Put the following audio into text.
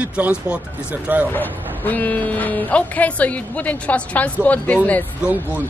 Transport is a trial. Okay, so you wouldn't trust transport business. Don't go.